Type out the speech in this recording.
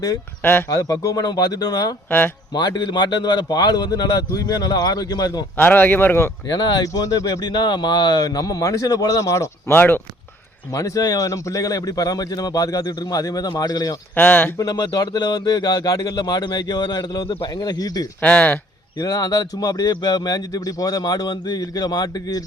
அதை பக்குவமா நம்ம பார்த்துட்டோம்னா மாட்டுல இருந்து வர பால் வந்து நல்லா தூய்மையா நல்லா ஆரோக்கியமா இருக்கும். ஆரோக்கியமா இருக்கும். ஏன்னா இப்போ வந்து இப்போ எப்படின்னா நம்ம மனுஷனை போல தான் மாடும். மாடும். மனுஷன் நம்ம பிள்ளைகளை எப்படி பராமரிச்சு நம்ம பாதுகாத்துட்டு இருக்கோமோ அதே மாதிரி தான் மாடுகளையும். இப்போ நம்ம தோட்டத்துல வந்து காடுகள்ல மாடு மேய்க்க வர இடத்துல வந்து பயங்கர ஹீட்டு. இதெல்லாம் அதால சும்மா அப்படியே மேய்ஞ்சிட்டு இப்படி போற மாடு வந்து இருக்கிற மாட்டுக்கு.